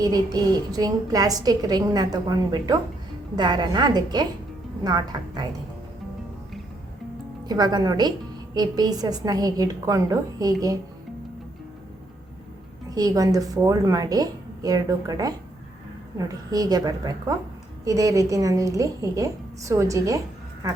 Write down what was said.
ಈ ರೀತಿ ring, plastic ರಿಂಗ್ನ ತೊಗೊಂಡ್ಬಿಟ್ಟು ದಾರನ ಅದಕ್ಕೆ ನಾಟ್ ಹಾಕ್ತಾಯಿದ್ದೀನಿ. ಇವಾಗ ನೋಡಿ, ಈ ಪೀಸಸ್ನ ಹೀಗೆ ಹಿಡ್ಕೊಂಡು ಹೀಗೆ ಹೀಗೊಂದು ಫೋಲ್ಡ್ ಮಾಡಿ ಎರಡು ಕಡೆ ನೋಡಿ, ಹೀಗೆ ಬರಬೇಕು. ಇದೇ ರೀತಿ ನಾನು ಇಲ್ಲಿ ಹೀಗೆ ಸೂಜಿಗೆ.